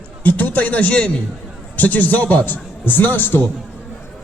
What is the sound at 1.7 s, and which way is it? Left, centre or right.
Speech, left.